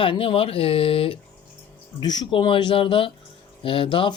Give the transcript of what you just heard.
Yani ne var? Düşük ohmajlarda daha